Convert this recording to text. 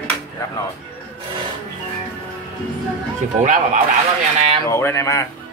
Đắp nồi. Sư phụ đó mà bảo đảm lắm nha anh em. Sư phụ đây anh em ha.